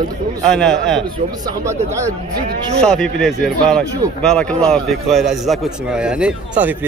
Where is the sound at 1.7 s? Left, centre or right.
Centre.